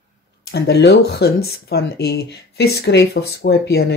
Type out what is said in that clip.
En de leugens van een vis, kreeft of scorpion.